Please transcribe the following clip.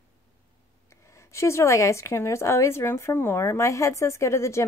Shoes are like ice cream. There's always room for more. My head says go to the gym.